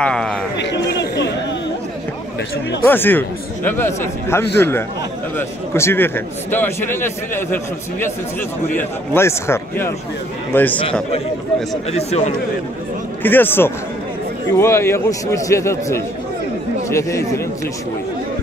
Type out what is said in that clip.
واسيو. لاباس. الحمد لله. لاباس. كلشي بخير. 26 500 تغير كوريات. الله يسخر. يا ربي. الله يسخر. هذه السوق. كي داير السوق؟ ايوا يا غو شوية زيادة تزيد. زيادة يزرين تزيد شوية.